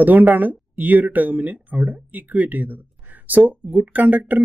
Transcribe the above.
അതുകൊണ്ടാണ് ഈ ഒരു ടേമിനെ അവിടെ ഇക്വേറ്റ് ചെയ്തത്. So good കണ്ടക്ടറിന്റെ